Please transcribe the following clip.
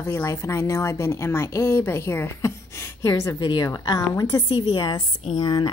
Life, and I know I've been MIA, but here's a video. Went to CVS and